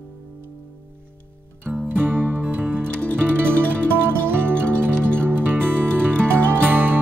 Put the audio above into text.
(no speech)